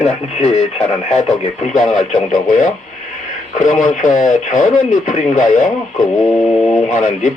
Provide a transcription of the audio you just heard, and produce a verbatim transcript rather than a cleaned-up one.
저는 해독이 불가능할 정도고요. 그러면서 저는 리플인가요? 그 웅하는.